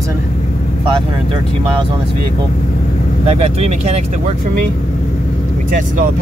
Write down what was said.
513 miles on this vehicle. And I've got three mechanics that work for me. We tested all the